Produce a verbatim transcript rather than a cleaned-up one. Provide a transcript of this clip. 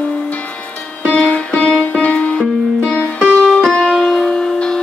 (no speech)